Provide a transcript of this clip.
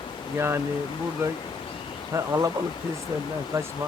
Yani burada alabalık tesislerinden kaçma.